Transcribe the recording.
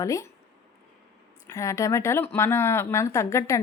టమాటాలు మనకు తగ్గట్టు.